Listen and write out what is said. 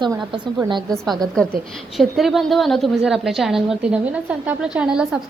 मनापासून पुन्हा एकदा स्वागत करते. शेतकरी बांधवांना, तुम्ही जर आपल्या चॅनलवरती नवीन असाल तर आपल्या चॅनलला सबस्क्राईब.